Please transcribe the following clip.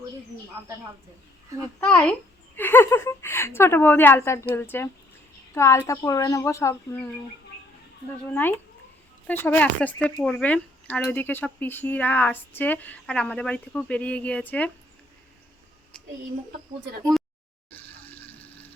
তাই ছোট বৌদি আলতা ঢেলছে। তো আলতা পরে নেবো সব দুজনাই। তো সবাই আস্তে আস্তে পরবে। আর ওইদিকে সব পিসিরা আসছে, আর আমাদের বাড়ি থেকেও বেরিয়ে গিয়েছে। এই মুখটা পুজো।